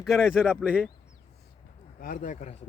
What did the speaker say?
करायचं सर आपलं हे? अर्धा एकर आहे.